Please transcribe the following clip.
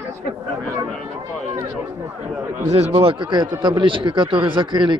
Здесь была какая-то табличка, которую закрыли.